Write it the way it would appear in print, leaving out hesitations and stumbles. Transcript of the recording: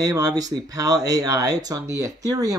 Name, obviously, PAAL AI. It's on the Ethereum